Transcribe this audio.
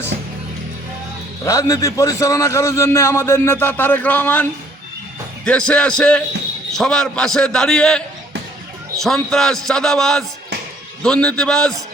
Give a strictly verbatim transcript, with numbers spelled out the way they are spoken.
রাজনীতি পরিচালনা করার জন্য আমাদের নেতা তারেক রহমান দেশে এসে সবার পাশে দাঁড়িয়ে সন্ত্রাস, চাঁদাবাজ, দুর্নীতিবাজ।